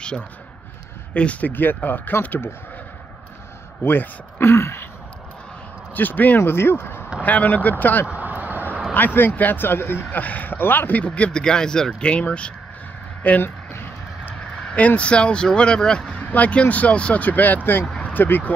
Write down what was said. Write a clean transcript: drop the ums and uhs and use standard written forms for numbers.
Yourself is to get comfortable with just being with you, having a good time. I think that's a lot of people give the guys that are gamers and incels or whatever, like incels such a bad thing to be called.